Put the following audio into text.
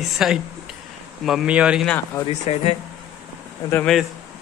इस side mummy और हिना और इस साइड है रमेश।